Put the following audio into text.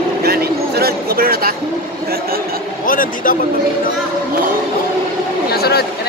Gani. Sunod, kabalo na ta. Oo, nandi dapat maminaw. Nga sunod.